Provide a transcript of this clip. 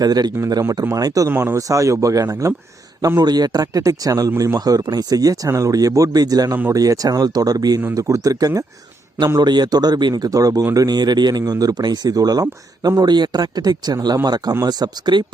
கதிரடிக்கும் இயந்திரம் மற்றும் அனைத்து விதமான விவசாய உபகரணங்களும் நம்மளுடைய Tractor Tech channel மூலியமாக விற்பனை செய்ய சேனலுடைய போர்ட் பேஜில் நம்மளுடைய சேனல் தொடர்பு எண் வந்து கொடுத்துருக்கங்க. நம்மளுடைய தொடர்பு எண்ணுக்கு தொடர்பு கொண்டு நேரடியாக நீங்கள் வந்து விற்பனை செய்து கொள்ளலாம். நம்மளுடைய டிராக்டர்டெக் சேனலை மறக்காமல் சப்ஸ்கிரைப்.